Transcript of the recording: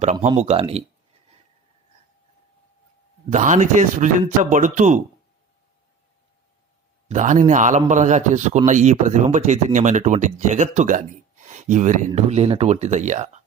బ్రహ్మము కానీ, దానిచే సృజించబడుతూ దానిని ఆలంబనగా చేసుకున్న ఈ ప్రతిబింబ చైతన్యమైనటువంటి జగత్తు కానీ, ఇవి రెండూ లేనటువంటిదయ్యా.